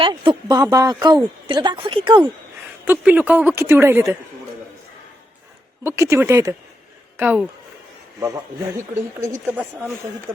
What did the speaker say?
काय तो बाबा काऊ, तिला दाखवा की काऊ. तो पिल्लू काऊ बघ किती उडायले तर, बघ किती मोठे आहेत काऊ. बाबा या इकडे इकडे, इथं बस, आमच्या इथं.